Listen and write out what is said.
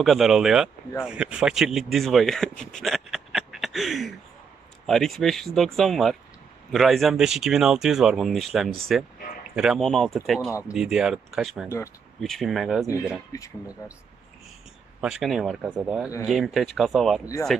O kadar oluyor. Yani. Fakirlik diz boyu. RX 590 var. Ryzen 5 2600 var bunun işlemcisi. RAM 16 tek. 16. DDR kaç mı? 4. 3000 MHz miydi RAM? 3000 MHz. Başka ne var kasada? GameTech kasa var. Yani.